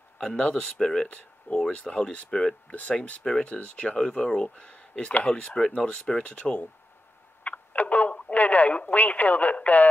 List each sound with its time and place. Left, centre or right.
0.4 s speech: centre
1.0 s speech: left